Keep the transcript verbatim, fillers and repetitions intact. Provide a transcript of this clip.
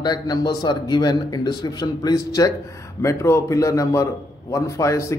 Contact numbers are given in description. Please check. Metro pillar number one five six.